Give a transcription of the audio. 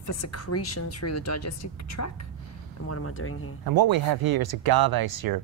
For secretion through the digestive tract. And what am I doing here? And what we have here is agave syrup.